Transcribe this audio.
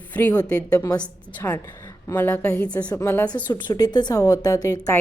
Free होते एकदम मस्त छान. मला काहीच असं, मला असं सुटसुटीतच हवं होता ते.